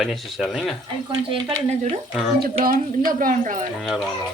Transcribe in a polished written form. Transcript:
చేసేసేయాలి ఇంకా. అవి కొంచెం ఎల్లిపాయలు ఉన్నాయి చూడు, కొంచెం బ్రౌన్, ఇంకా బ్రౌన్ రావాలి. ఇంకా బ్రౌన్.